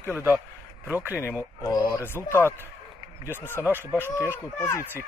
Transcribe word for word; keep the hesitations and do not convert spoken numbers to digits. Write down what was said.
Uspjeli da preokrenemo rezultat gdje smo se našli baš u teškoj poziciji.